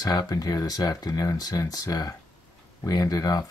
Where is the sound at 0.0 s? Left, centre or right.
Left.